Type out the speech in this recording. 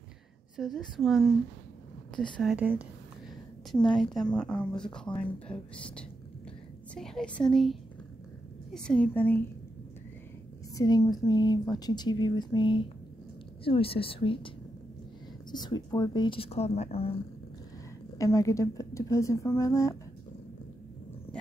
So this one decided tonight that my arm was a clawing post. Say hi, Sunny. Hey, Sunny Bunny. He's sitting with me, watching TV with me. He's always so sweet. He's a sweet boy, but he just clawed my arm. Am I going to depose him from my lap?